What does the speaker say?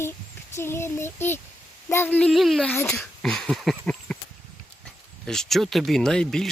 Пчелиний і дав мені меду. Що тобі найбільше?